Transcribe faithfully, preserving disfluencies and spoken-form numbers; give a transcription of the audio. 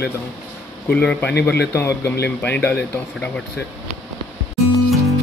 लेता हूँ, कूलर में पानी भर लेता हूँ और गमले में पानी डाल देता हूँ फटाफट से।